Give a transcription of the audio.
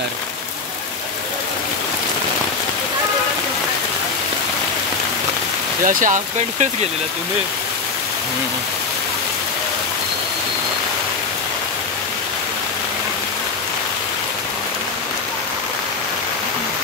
हे असे हाफ पॅन्टवरच गेलेला तुम्ही.